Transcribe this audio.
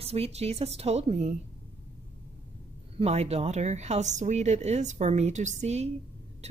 Sweet Jesus told me, "My daughter, how sweet it is for me to see, to